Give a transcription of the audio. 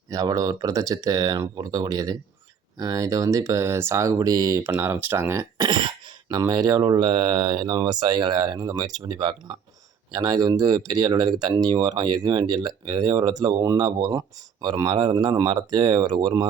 இது அவ்வளோ ஒரு புரதச்சத்தை நமக்கு கொடுக்கக்கூடியது. இதை வந்து இப்போ சாகுபடி பண்ண ஆரம்பிச்சிட்டாங்க. நம்ம ஏரியாவில் உள்ள எல்லா விவசாயிகள் யாரேனும் இதை முயற்சி பண்ணி பார்க்கலாம். ஏன்னா இது வந்து பெரிய அளவில் இதுக்கு தண்ணி உரம் எதுவும் வேண்டியதில்லை. விதைய ஒரு இடத்துல ஊன்னா போதும், ஒரு மரம் இருந்ததுன்னா அந்த மரத்தையே ஒரு ஒரு.